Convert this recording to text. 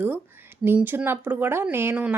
నించున్నప్పుడు కూడా నేను.